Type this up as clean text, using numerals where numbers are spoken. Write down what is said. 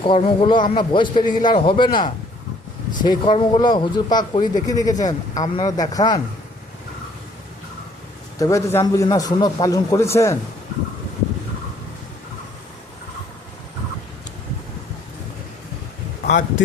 কর্মগুলো আমরা বয়স পেরিয়ে গেলে আর হবে না, সেই কর্মগুলো হুজুর পাক করে দেখিয়ে রেখেছেন, আপনারা দেখান, তবে তো জানবো যে না সুন্নত পালন করেছেন। আর।